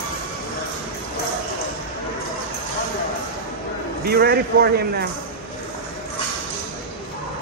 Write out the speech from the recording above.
Be ready for him now.